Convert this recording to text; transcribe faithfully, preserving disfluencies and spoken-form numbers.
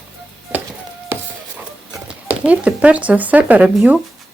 І тепер це все переб'ю.